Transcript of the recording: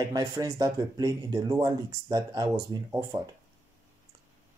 My friends that were playing in the lower leagues that I was being offered.